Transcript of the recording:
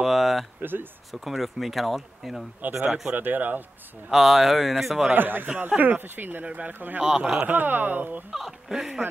Precis. Så kommer det upp på min kanal inom Ja, du höll ju på att radera allt. Så. Ja, jag har ju nästan varit raderad. Liksom allting bara försvinner när du väl kommer hem. Du bara, oh, that's.